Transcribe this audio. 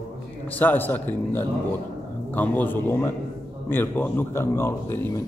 Sa e sa kriminal në botë kanë bo zullume, mirëpo nuk kanë marrë dënimin.